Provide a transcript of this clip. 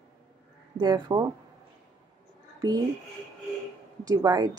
Therefore, P divides.